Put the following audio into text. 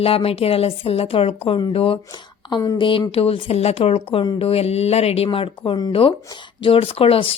Materials ಎಲ್ಲ ತೊಳ್ಕೊಂಡು, ಅವನದೇನು tools ಎಲ್ಲ ತೊಳ್ಕೊಂಡು, ಎಲ್ಲ ರೆಡಿ ಮಾಡಿಕೊಂಡು ಜೋಡಿಸ್ಕೊಳ್ಳೋ.